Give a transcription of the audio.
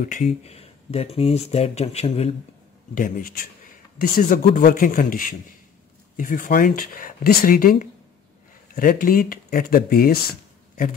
That means that junction will damaged. This is a good working condition. If you find this reading, red lead at the base.